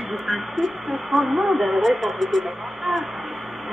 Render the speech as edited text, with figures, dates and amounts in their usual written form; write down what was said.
Du principe que tout le monde aimerait s'impliquer davantage.